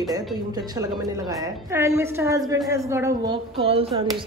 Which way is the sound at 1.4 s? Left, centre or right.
Centre.